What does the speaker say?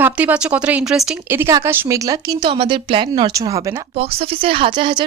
ভাবতেই পারছো কতটা ইন্টারেস্টিং। এদিকে আকাশ মেঘলা, কিন্তু আমাদের প্ল্যান নড়চড় হবে না। বক্স অফিসের হাজার হাজার।